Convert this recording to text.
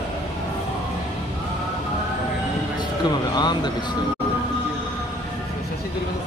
ちくまべあんだけして。写真撮ります。